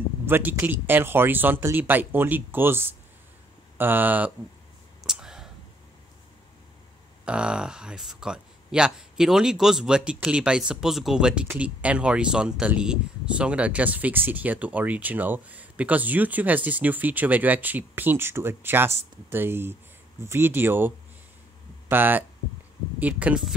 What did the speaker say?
vertically and horizontally, but it only goes I forgot. Yeah, it only goes vertically, but it's supposed to go vertically and horizontally. So I'm gonna just fix it here to original, because YouTube has this new feature where you actually pinch to adjust the video, but it